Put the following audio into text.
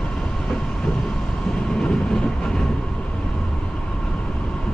(no speech)